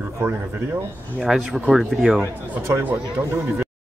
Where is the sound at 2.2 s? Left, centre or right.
Right.